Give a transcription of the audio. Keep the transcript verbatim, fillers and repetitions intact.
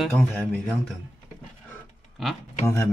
刚才没亮灯。啊？刚才。